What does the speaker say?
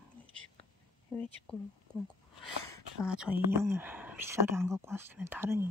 해외 직구를 갖고 온 거. 아, 저 인형을 비싸게 안 갖고 왔으면 다른